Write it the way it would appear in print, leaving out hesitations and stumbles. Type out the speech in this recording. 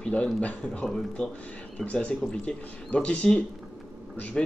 Speedrun en même temps, donc c'est assez compliqué. Donc ici, je vais